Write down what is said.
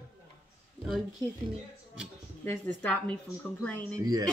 Oh, you kissing me? That's to stop me from complaining. Yeah.